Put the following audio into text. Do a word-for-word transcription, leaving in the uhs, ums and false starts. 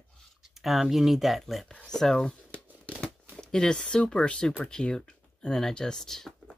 Um, you need that lip. So it is super, super cute. And then I just